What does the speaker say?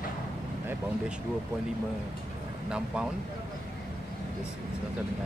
Poundage 2.5 6 pound. Kita silakan dengan.